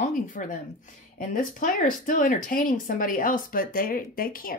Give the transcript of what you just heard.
Longing for them. And this player is still entertaining somebody else, but they can't.